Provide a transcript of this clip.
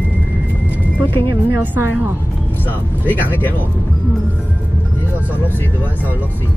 不經个毋曉曬吼。 毋係，你講个點哦？你說燒落水對吧？燒落水。